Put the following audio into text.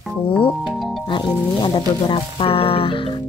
Nah, ini ada beberapa.